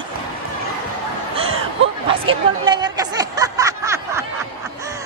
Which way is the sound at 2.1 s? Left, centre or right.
Centre.